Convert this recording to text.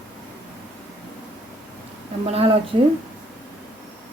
ரொம்ப நாள் ஆச்சு.